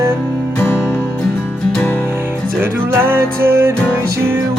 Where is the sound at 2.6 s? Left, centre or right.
Right.